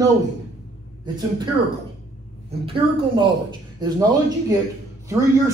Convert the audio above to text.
Knowing. It's empirical. Empirical knowledge is knowledge you get through your